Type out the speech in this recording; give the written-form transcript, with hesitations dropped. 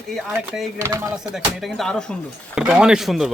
এই আরেকটা এই গ্রেডের মাল আছে দেখেন, এটা কিন্তু আরো সুন্দর। এটা অনেক সুন্দর।